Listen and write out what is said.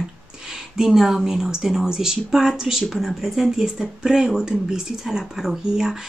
Din 1994 și până în prezent este preot în Bistrița la parohia.